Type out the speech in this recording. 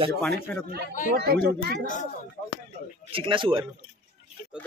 पाणी फिरत नाही. चिकना सुअर.